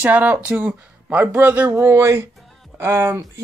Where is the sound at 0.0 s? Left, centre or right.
Right.